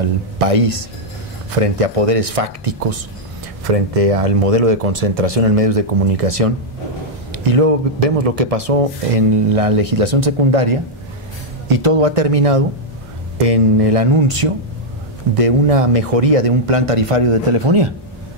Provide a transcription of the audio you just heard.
Al país frente a poderes fácticos, frente al modelo de concentración en medios de comunicación. Y luego vemos lo que pasó en la legislación secundaria y todo ha terminado en el anuncio de una mejoría de un plan tarifario de telefonía.